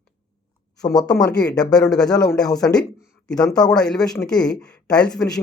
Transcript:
So మొత్తం మనకి 72 గజాల్లో ఉండే హౌస్ అండి. ఇదంతా కూడా ఎలివేషన్కి టైల్స్ ఫినిషింగ్.